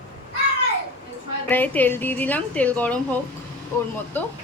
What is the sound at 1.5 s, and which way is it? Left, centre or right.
A woman's voice, centre.